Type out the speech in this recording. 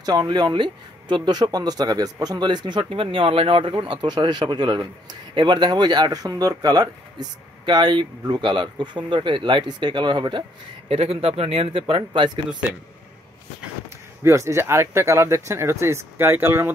Only 1450 টাকা। Viewers, পছন্দ হলে স্ক্রিনশট নেবেন, নিয়ে অনলাইনে অর্ডার করবেন অথবা সরাসরি শপে চলে আসবেন। এবার দেখাবো এই যে আরেকটা সুন্দর colour, sky blue colour, খুব সুন্দর একটা light sky colour হবে এটা। এটা কিন্তু আপনারা নিয়ে নিতে পারেন, প্রাইস কিন্তু সেম। ভিউয়ার্স, এই যে আরেকটা কালার দেখছেন, এটা হচ্ছে স্কাই কালারের মধ্যে।